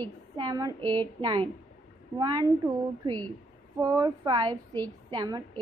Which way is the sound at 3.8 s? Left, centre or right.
Centre.